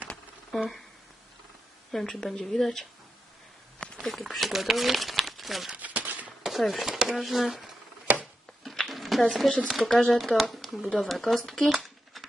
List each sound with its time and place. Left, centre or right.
0.5 s speech: centre
1.9 s a woman's voice: centre
4.0 s speech: centre
5.7 s a sound: right
6.4 s chopping: centre
6.8 s speech: centre
7.2 s speech: centre
8.1 s a sound: right
8.6 s a sound: centre
9.6 s speech: centre